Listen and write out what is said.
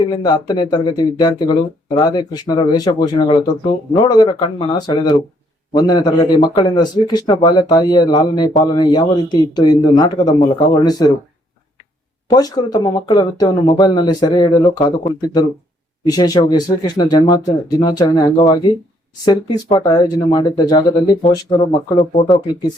ತಿಂಗಳಿಂದ 10ನೇ ತರಗತಿ ವಿದ್ಯಾರ್ಥಿಗಳು ರಾಧೆ ಕೃಷ್ಣರ ವೇಷಭೂಷಣಗಳ ತೊಟ್ಟು ನೋಡುಗರ ಕಣ್ಮನ ಸೆಳೆದರು. 1ನೇ ತರಗತಿ ಮಕ್ಕಳಿಂದ ಶ್ರೀಕೃಷ್ಣ ಬಾಲ್ಯ, ತಾಯಿಯ ಲಾಲನೆ ಪಾಲನೆ ಯಾವ ರೀತಿ ಇತ್ತು ಎಂದು ನಾಟಕದ ಮೂಲಕ ವರ್ಣಿಸಿದರು. ಪೋಷಕರು ತಮ್ಮ ಮಕ್ಕಳ ನೃತ್ಯವನ್ನು ಮೊಬೈಲ್ನಲ್ಲಿ ಸೆರೆ ಹಿಡಿಯಲು ಕಾದು ಕುಳಿತಿದ್ದರು. ವಿಶೇಷವಾಗಿ ಶ್ರೀಕೃಷ್ಣ ಜನ್ಮ ದಿನಾಚರಣೆ ಅಂಗವಾಗಿ ಸೆಲ್ಫಿ ಸ್ಪಾಟ್ ಆಯೋಜನೆ ಮಾಡಿದ್ದ ಜಾಗದಲ್ಲಿ ಪೋಷಕರು, ಮಕ್ಕಳು ಫೋಟೋ ಕ್ಲಿಕ್ಕಿಸಿ.